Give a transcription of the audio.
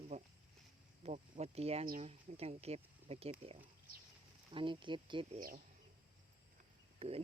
บ่เตี้ยนะ มันจั่งเก็บบ่เจ็บแอว อันนี้เก็บเจ็บแอวเกิน